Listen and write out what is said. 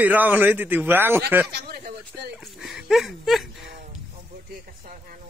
Piro ngono iki ditimbang. Kacang ora gawe dol iki. Mbok dhe kesel nganu.